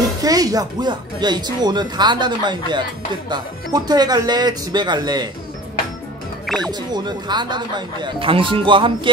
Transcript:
오케이? 야, 뭐야? 야, 이 친구 오늘 다 한다는 마인드야. 좆됐다. 호텔 갈래? 집에 갈래? 야, 이 친구 오늘 다 한다는 마인드야. 당신과 함께.